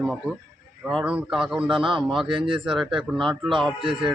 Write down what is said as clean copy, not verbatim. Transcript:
మాకు రావడం కాకుండా మాకు ఏం చేశారంటే కొన్నాటిలో ఆఫ్ చేసే.